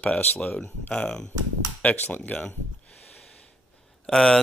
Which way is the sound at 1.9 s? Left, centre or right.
Left.